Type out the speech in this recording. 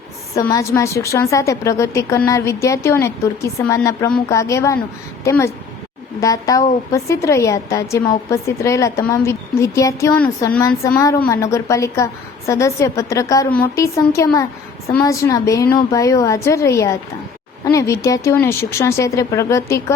સમાજમાં શિક્ષણ સાથે પ્રગતિ કરનાર વિદ્યાર્થીઓને તુર્કી સમાજના પ્રમુખ આગેવાનો તેમજ દાતાઓ ઉપસ્થિત રહ્યા હતા. જેમાં ઉપસ્થિત રહેલા તમામ વિદ્યાર્થીઓનું સન્માન સમારોહમાં નગરપાલિકા સદસ્યો, પત્રકારો, મોટી સંખ્યામાં સમાજના બહેનો, ભાઈઓ હાજર રહ્યા હતા અને વિદ્યાર્થીઓને શિક્ષણ ક્ષેત્રે પ્રગતિ.